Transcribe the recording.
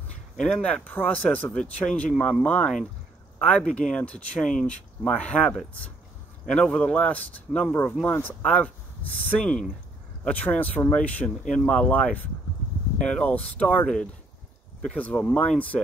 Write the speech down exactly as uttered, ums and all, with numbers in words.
And in that process of it changing my mind, I began to change my habits. And over the last number of months, I've seen a transformation in my life. And it all started because of a mindset.